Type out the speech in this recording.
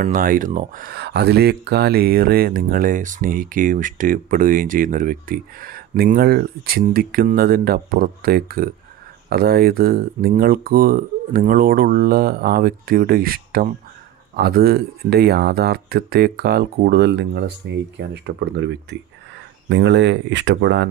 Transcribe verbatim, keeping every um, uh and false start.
പെണ്ണായിരുന്നോ അതിനേക്കാളേറെ നിങ്ങളെ സ്നേഹിക്കുകയും ഇഷ്ടപ്പെടുകയും ചെയ്യുന്നൊരു വ്യക്തി. നിങ്ങൾ ചിന്തിക്കുന്നതിൻ്റെ അപ്പുറത്തേക്ക്, അതായത് നിങ്ങൾക്ക് നിങ്ങളോടുള്ള ആ വ്യക്തിയുടെ ഇഷ്ടം അതിൻ്റെ യാഥാർത്ഥ്യത്തേക്കാൾ കൂടുതൽ നിങ്ങളെ സ്നേഹിക്കാൻ ഇഷ്ടപ്പെടുന്നൊരു വ്യക്തി, നിങ്ങളെ ഇഷ്ടപ്പെടാൻ.